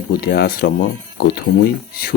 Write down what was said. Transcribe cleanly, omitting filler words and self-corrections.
Bodhi ashromo kuthumui.